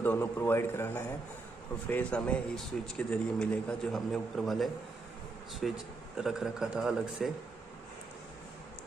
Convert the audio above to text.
दोनों प्रोवाइड कराना है। और फेस हमें इस स्विच के ज़रिए मिलेगा जो हमने ऊपर वाले स्विच रख रखा था अलग से।